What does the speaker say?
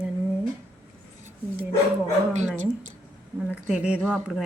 అన్నీ దీంట్లో బొమ్మలు ఉన్నాయి, మనకు తెలియదు అప్పుడు.